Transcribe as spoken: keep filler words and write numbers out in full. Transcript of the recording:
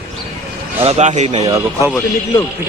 ওরা তো আহেই নাই, ওকে খবর। নিকলো।